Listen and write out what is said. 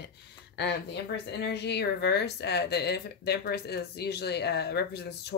The Empress energy reverse. The Empress is usually represents